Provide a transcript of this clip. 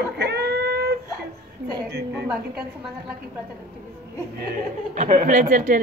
Saya membangkitkan semangat lagi belajar di sini. Aku belajar dari.